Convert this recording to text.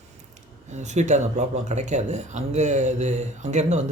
ஸ்வீட்டாக அந்த பலாப்பழம் கிடைக்காது. அங்கே இது அங்கேருந்து வந்து.